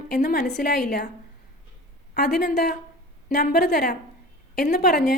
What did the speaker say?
എന്ന് മനസ്സിലായില്ല. അതിനെന്താ, നമ്പർ തരാം എന്ന് പറഞ്ഞ്.